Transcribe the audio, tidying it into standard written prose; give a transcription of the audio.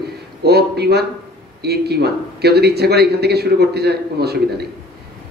O P1 A Q1। কেউ যদি ইচ্ছা করে এখান থেকে শুরু করতে চায়, কোনো অসুবিধা নেই।